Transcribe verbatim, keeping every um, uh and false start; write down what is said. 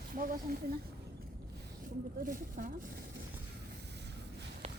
먹어, 삼촌아. 조금 더 뜯어줄까?